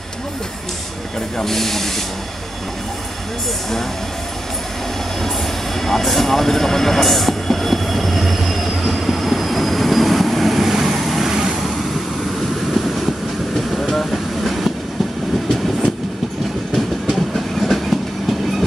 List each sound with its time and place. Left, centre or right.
1.4 s speech: centre
5.8 s train: centre
16.7 s train: centre